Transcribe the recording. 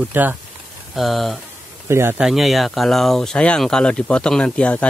Udah kelihatannya ya, kalau sayang kalau dipotong nanti akan.